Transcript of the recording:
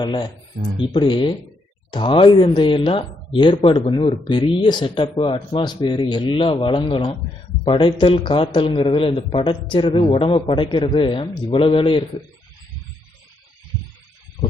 இப்படி தாய் தந்தையெல்லாம் ஏற்பாடு பண்ணி ஒரு பெரிய செட்டப்பு, அட்மாஸ்பியர், எல்லா வளங்களும், படைத்தல் காத்தல்ங்கிறதுல இந்த படைக்கிறது, உடம்பை படைக்கிறது இவ்வளோ வேலை இருக்குது. ஒரு